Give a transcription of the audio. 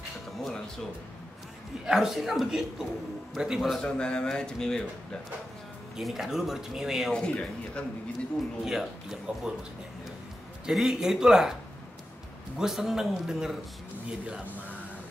Ketemu langsung. Ya, harusnya kan begitu. Berarti ketemu langsung namanya Cemiwew. Udah. Ya nikah dulu baru cemiwew. Iya kan begini dulu. Iya, kabul maksudnya. Iya. Jadi ya itulah. Gue seneng denger dia dilamar.